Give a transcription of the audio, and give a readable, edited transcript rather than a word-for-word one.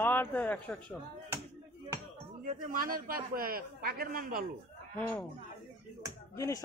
আর তো 100 100। মানের পাকের মান ভালো। জিনিস।